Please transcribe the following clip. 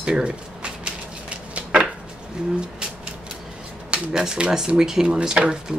Spirit. You know? That's the lesson we came on this earth to